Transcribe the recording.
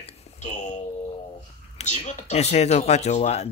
政調会長は。